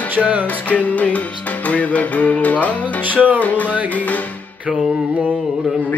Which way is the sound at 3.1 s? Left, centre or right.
Right.